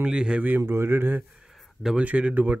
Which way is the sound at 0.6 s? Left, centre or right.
Right.